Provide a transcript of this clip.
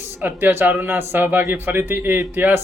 અત્યાચારોના સહભાગી ફરીથી એ ઇતિહાસ.